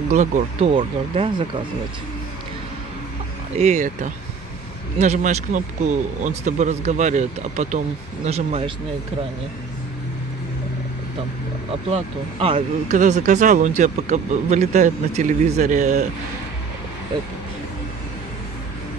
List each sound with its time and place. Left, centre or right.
0.1 s speech: right
3.5 s speech: right
11.9 s speech: right